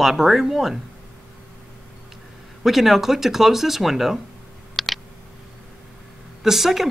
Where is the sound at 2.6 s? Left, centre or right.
Centre.